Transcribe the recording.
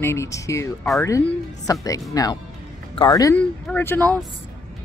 92 Arden something, no, Garden Originals.